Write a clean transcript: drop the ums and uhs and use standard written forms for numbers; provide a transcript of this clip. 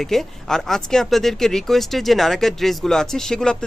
থেকে। আর আজকে আপনাদেরকে রিকোয়েস্টের যে নায়রা কাট ড্রেসগুলো আছে সেগুলো আপনাদের।